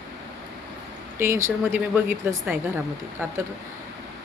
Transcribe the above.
टेन्शनमध्ये मी बघितलंच नाही घरामध्ये, का तर.